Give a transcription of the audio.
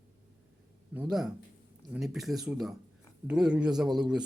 Ну да, вони пішли сюди. Другий вже завалив вже.